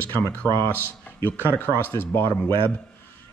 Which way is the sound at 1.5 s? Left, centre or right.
Left.